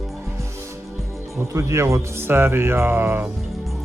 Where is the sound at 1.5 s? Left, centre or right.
Right.